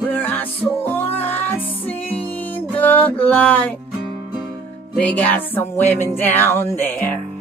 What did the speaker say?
Where I swore I seen the light. They got some women down there.